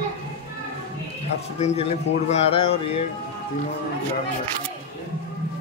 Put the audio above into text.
हर्षदीन के लिए फूड बना रहा है और ये तीनों।